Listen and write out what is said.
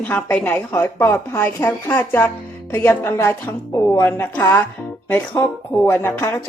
ทางไปไหนขอให้ปลอดภัยแคล้วคลาดจากพยันตรายทั้งปวงนะคะ ในครอบครัวนะคะ